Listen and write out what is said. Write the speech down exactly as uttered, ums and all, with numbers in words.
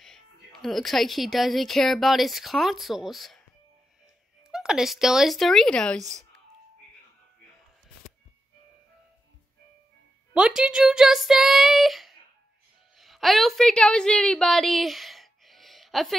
It looks like he doesn't care about his consoles. I'm gonna steal his Doritos. What did you just say? I don't think that was anybody. I think.